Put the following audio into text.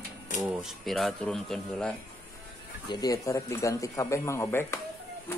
Oh, spiral turunkeun heula. Jadi eta rek diganti kabeh, Mang Obek.